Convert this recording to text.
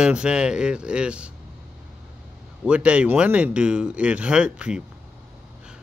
What I'm saying? It's what they want to do is hurt people.